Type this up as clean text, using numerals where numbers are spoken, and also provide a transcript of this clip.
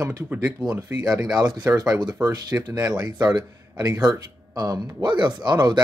Becoming too predictable on the feet. I think the Alex Caceres fight was the first shift in that. Like he started, I think he hurt. What else? I don't know.